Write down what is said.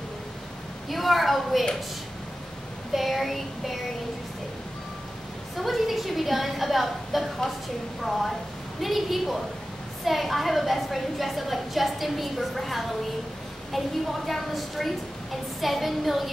You are a witch. Very, very interesting. So what do you think should be done about the costume fraud? Many people say, I have a best friend who dressed up like Justin Bieber for Halloween, and he walked down the street and 7 million